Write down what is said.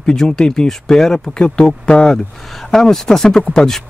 Pedir um tempinho, espera porque eu estou ocupado. Ah, mas você está sempre ocupado.